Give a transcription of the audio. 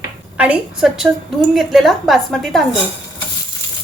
आणि स्वच्छ धुवून घेतलेला बासमती तांदूळ.